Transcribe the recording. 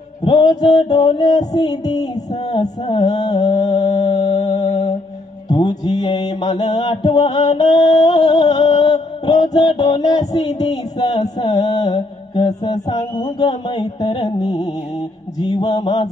रोज डोल्यासी दिसस तुझी ये मला आठवण, रोज डोल्यासी दिसस, कस सांगू ग मैतरणी जीव माझा.